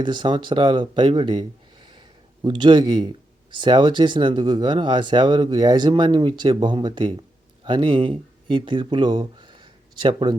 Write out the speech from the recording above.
5 సంవత్సరాల పైబడి ఉద్యోగి సేవ చేసినందుకు గాను ఆ సేవలకు యాజమాన్యం ఇచ్చే బహుమతి అని ఈ తీర్పులో చెప్పడం.